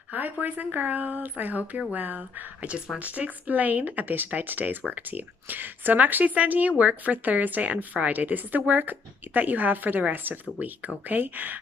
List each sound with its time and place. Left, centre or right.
0.1 s a woman's voice: right